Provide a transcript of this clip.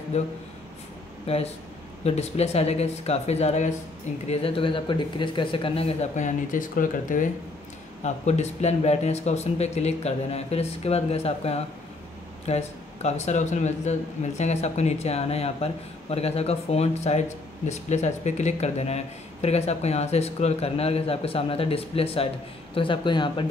जो गाइस जो display size है गाइस काफ़ी ज़्यादा गाइस इंक्रीज है। तो गाइस आपको डिक्रीज कैसे करना है, गाइस आपको यहाँ नीचे स्क्रॉल करते हुए आपको display and brightness का ऑप्शन पे क्लिक कर देना है। फिर इसके बाद गाइस आपको यहाँ गाइस काफ़ी सारे ऑप्शन मिलते हैं। गाइस आपको नीचे आना है यहाँ पर और गाइस आपका font size display size पे क्लिक कर देना है। फिर गाइस आपको यहाँ से स्क्रॉल करना है और गाइस आपके सामने आता है डिस्प्ले साइज। तो गाइस आपको यहाँ पर।